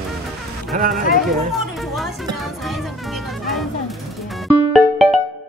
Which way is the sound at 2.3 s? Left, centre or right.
Centre.